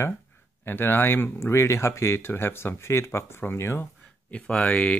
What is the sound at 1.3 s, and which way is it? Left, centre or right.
Speech, left.